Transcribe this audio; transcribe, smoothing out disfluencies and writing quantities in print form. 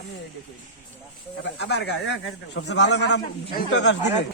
আবার গায়ে সবচেয়ে ভালো ম্যাডাম ভুট্টা ঘাস দিলে।